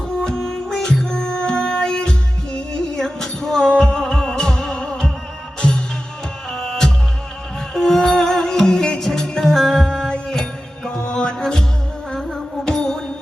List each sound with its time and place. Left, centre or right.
0.2 s music: centre